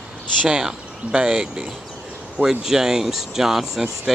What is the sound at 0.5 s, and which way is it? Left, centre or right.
Speech, centre.